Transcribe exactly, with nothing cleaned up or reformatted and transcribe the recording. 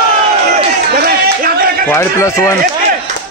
Wide plus one.